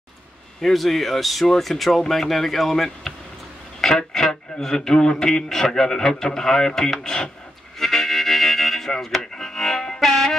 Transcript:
Here's the Shure controlled magnetic element. Check, check. This is a dual impedance. I got it hooked up high impedance. Sounds great.